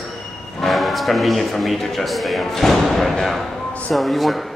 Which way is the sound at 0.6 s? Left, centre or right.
Centre.